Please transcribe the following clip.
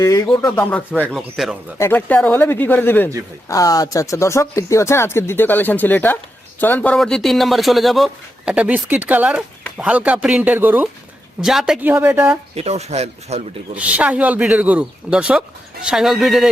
এই গরুটার দাম রাখছি ভাই 1,13,000। 1,13,000 হলে বিক্রি করে দিবেন? জি ভাই। আচ্ছা আচ্ছা, দর্শক দেখতে পাচ্ছেন আজকের দ্বিতীয় কালেকশন ছিল এটা। চলেন পরবর্তী 3 নম্বরে চলে যাব। একটা বিস্কিট কালার হালকা প্রিন্টের গরু, যাতে কি হবে এটা? এটাও শায়াল বিটের গরু ভাই। শাহিওয়াল ব্রিডের গরু। দর্শক শাহিওয়াল ব্রিডের।